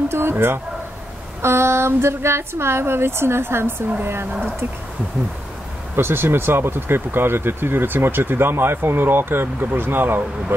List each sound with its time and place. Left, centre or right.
0.1 s a sound: right
1.4 s a woman's voice: right
5.9 s speech: right